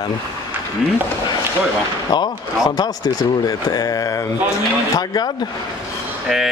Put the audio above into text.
Mm, skoj va? Ja, fantastiskt roligt. Taggad?